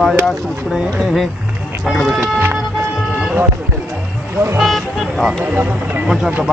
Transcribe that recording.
కొంచెం.